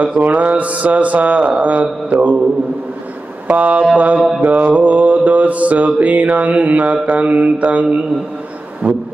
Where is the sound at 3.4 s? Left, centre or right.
Right.